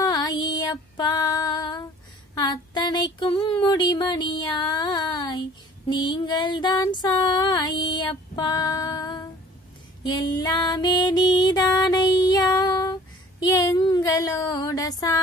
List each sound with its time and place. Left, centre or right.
0.0 s female singing: centre
2.3 s a sound: centre
3.6 s female singing: centre
12.2 s child singing: centre